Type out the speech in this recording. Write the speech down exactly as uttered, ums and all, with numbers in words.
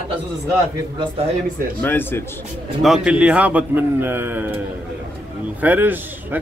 حتى زوز صغار في بلاصتها هي ما يسالش. ما يسالش. donc اللي هابط من آه، الخارج.